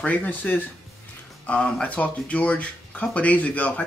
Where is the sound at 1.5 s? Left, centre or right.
Left.